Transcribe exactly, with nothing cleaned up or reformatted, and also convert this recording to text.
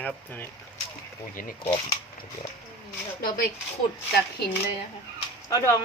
ครับตัวนี้ ปูหินนี่กรอบสุดยอด เราไปขุดจากหินเลยนะคะ เอาดอง